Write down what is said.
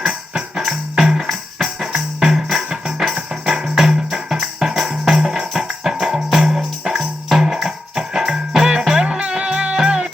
என் கண்ணீரை.